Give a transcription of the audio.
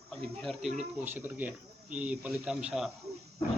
ಆ ವಿದ್ಯಾರ್ಥಿಗಳು, ಪೋಷಕರಿಗೆ ಈ ಫಲಿತಾಂಶ.